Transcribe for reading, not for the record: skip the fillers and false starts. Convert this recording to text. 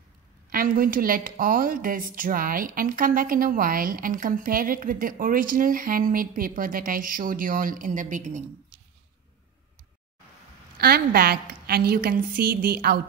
I'm going to let all this dry and come back in a while and compare it with the original handmade paper that I showed you all in the beginning. I'm back and you can see the output.